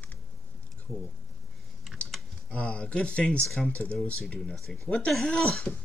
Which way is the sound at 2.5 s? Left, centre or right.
Left.